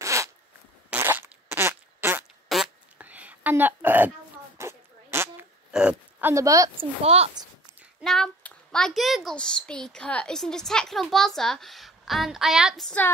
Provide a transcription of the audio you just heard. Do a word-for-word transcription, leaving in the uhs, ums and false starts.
And the and the burps and farts. Now, my Google speaker is in the Techno Buzzer, and I answer.